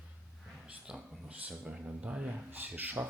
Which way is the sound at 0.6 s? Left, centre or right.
Centre.